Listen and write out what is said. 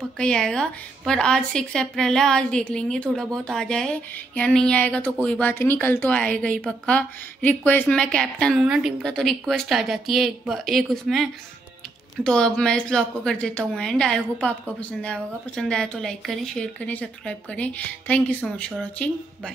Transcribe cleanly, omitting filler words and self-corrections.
पक्का ही आएगा। पर आज 6 अप्रैल है, आज देख लेंगे, थोड़ा बहुत आ जाए या नहीं आएगा तो कोई बात नहीं, कल तो आएगा ही पक्का। रिक्वेस्ट, मैं कैप्टन हूँ ना टीम का, तो रिक्वेस्ट आ जाती है एक बार एक उसमें। तो अब मैं इस ब्लॉग को कर देता हूँ and. I hope आपको पसंद आया होगा। पसंद आया तो लाइक करें, शेयर करें, सब्सक्राइब करें। Thank you so much for watching, bye.